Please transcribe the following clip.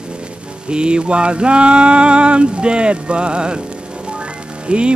He wasn't dead, but he